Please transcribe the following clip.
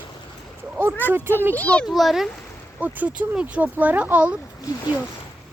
O kötü mikropları alıp gidiyor.